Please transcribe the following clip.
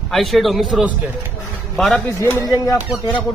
Eye shadow miss रोज के 12 piece ये मिल जाएंगे आपको। टेराकोटा।